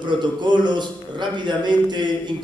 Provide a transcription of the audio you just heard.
Protocolos rápidamente.